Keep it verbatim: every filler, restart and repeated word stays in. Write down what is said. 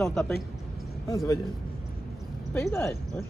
Dá um tapa aí. Não, você vai. Aí, caralho. Oxe.